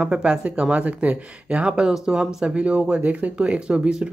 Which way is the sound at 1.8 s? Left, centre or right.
Centre.